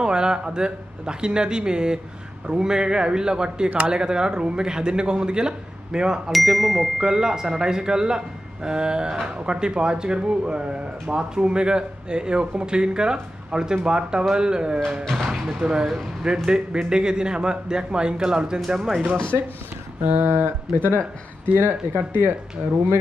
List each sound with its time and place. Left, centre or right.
0.0 s speech: centre
7.0 s speech: centre
19.3 s speech: right
20.0 s a sound: right
20.2 s speech: right
22.6 s speech: centre